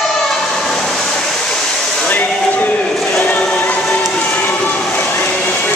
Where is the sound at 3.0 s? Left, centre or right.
Centre.